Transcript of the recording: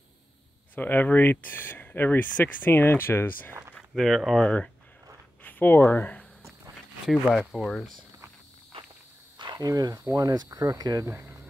So every 16 inches there are 4 2x4s. Even if one is crooked,